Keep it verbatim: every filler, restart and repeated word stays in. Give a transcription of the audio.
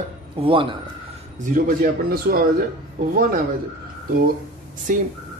One આવે. Zero પછી આપણને શું આવે છે? વન આવે છે. તો સેમ.